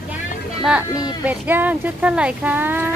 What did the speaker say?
บะหมี่เป็ดย่างชุดเท่าไหร่คะ?